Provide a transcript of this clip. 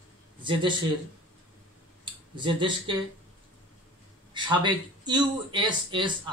যে দেশকে সাবেক USSR।